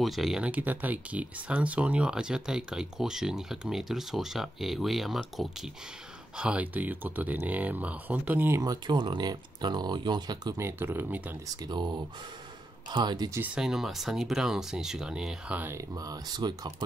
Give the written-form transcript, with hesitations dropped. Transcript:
王者柳田大輝、3走にはアジア大会杭州200メートル走者、上山紘輝。はい、ということでね、まあ本当に、まあ今日のね、400メートル見たんですけど、はい。で、実際の、まあ、サニブラウン選手がね、はい、まあ、すごいかっこ